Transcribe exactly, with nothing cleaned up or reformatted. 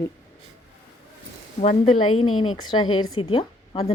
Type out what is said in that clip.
ಒಂದು ಲೈನ್ ಏನು extra hairs ಇದೆಯೋ ಅದನ್ನು.